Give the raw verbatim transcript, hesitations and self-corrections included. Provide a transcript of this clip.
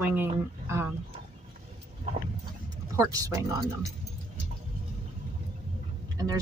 Swinging um, porch swing on them. And there's